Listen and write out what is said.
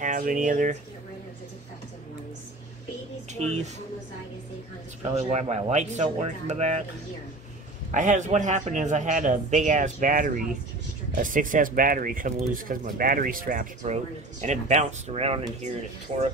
Have any other teeth. That's probably why my lights don't work in the back. What happened is I had a big ass battery, a 6S battery come loose because my battery straps broke, and it bounced around in here and it tore up.